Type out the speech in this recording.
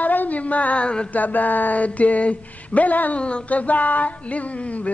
مرتبتي بلا انقفال.